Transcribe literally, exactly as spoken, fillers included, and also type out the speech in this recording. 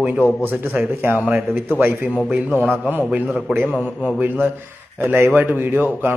Point opposite side camera ആയിട്ട് വിത്ത് wifi മൊബൈലിൽ നിന്ന് ഓണാക്കാം, മൊബൈലിൽ നിന്ന് റെക്കോർഡ് ചെയ്യാം, മൊബൈലിൽ നിന്ന് ലൈവായിട്ട് വീഡിയോ കാണാം.